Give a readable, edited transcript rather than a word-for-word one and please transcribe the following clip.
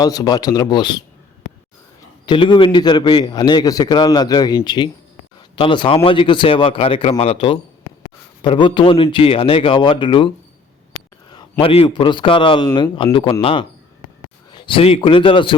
సుభాష్ చంద్రబోస్. తెలుగు వెండి తెరపై అనేక శిఖరాలను అధిరోహించి తన సామాజిక సేవా కార్యక్రమాలతో ప్రభుత్వం నుంచి అనేక అవార్డులు మరియు పురస్కారాలను అందుకున్న శ్రీ కొణిదెల.